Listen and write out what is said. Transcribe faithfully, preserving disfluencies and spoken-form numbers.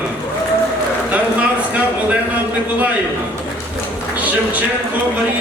Тарнавська Олена Миколаївна, Шевченко Марія.